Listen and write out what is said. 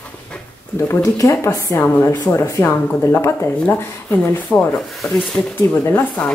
Dopodiché passiamo nel foro a fianco della patella e nel foro rispettivo della